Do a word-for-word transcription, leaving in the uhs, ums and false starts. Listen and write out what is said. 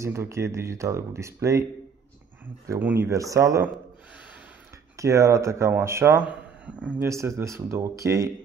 O cheie digitală cu display, pe universală. Cheia arată cam așa, este destul de ok.